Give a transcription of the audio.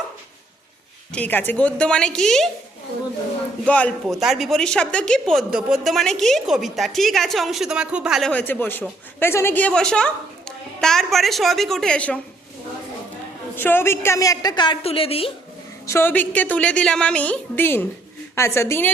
ঠিক আছে, গদ্য মানে কি? গল্প। তার বিপরীত শব্দ কি? পদ্য। পদ্য মানে কি? কবিতা। ঠিক আছে অংশু, তোমার খুব ভালো হয়েছে, বসো, পেছনে গিয়ে বসো। তারপরে সৌভিক উঠে এসো। সৌভিককে আমি একটা কার্ড তুলে দিই। সৌভিককে তুলে দিলাম আমি দিন। আচ্ছা, দিনের।